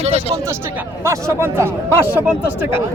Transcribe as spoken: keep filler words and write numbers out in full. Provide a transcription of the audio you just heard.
পঞ্চাশ টাকা, পাঁচশো পঞ্চাশ, পাঁচশো পঞ্চাশ টাকা।